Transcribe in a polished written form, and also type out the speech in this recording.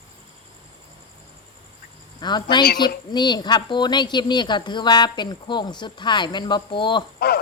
เอาในคลิปนี้ค่ะปูในคลิปนี้ก็ถือว่าเป็นโค้งสุดท้ายแม่นบ่ปู